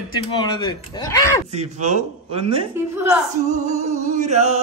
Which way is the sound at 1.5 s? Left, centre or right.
Right.